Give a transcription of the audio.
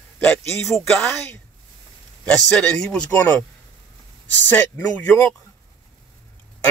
That evil guy that said that he was going to set New York.